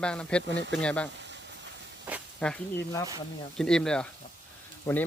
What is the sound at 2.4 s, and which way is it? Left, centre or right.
Speech, centre.